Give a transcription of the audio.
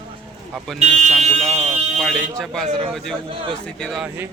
आपण सांगोला पाड्यांच्या बाजारामध्ये उपस्थितीत आहे.